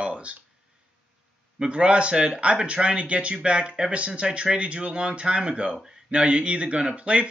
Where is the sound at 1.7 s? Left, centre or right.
Right.